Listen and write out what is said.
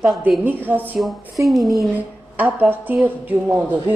Par des migrations féminines à partir du monde rural.